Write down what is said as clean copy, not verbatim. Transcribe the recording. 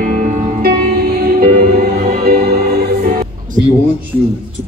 We want you to